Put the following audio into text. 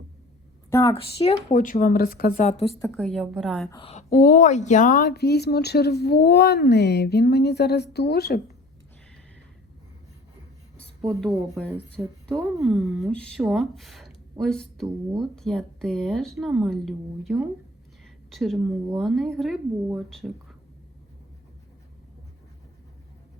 Так, ще хочу вам розказати, ось такий я обираю. О, я візьму червоний. Він мені зараз дуже сподобається, тому що ось тут я теж намалюю червоний грибочок.